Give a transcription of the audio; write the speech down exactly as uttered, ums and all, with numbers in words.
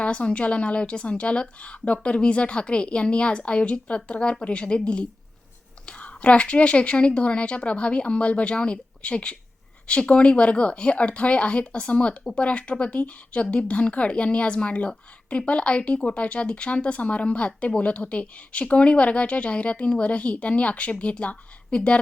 शाळा संचालनालयाचे संचालक डॉक्टर वि ज ठाकरे यांनी आज आयोजित पत्रकार परिषदेत दिली. राष्ट्रीय शैक्षणिक धोरणाच्या प्रभावी अंमलबजावणीत शैक्ष शिकवणी वर्ग हे अडथळे आहेत, असं मत उपराष्ट्रपती जगदीप धनखड यांनी आज मांडलं. Triple I T कोटाच्या दीक्षांत समारंभात ते बोलत होते. शिकवणी वर्गाच्या जाहिरातींवरही त्यांनी आक्षेप घेतला. विद्यार्थ्यांना.